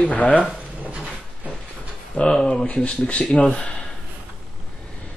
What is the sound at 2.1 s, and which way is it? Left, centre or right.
Speech, centre.